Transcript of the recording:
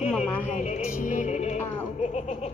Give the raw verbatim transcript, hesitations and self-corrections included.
密碼係 T R。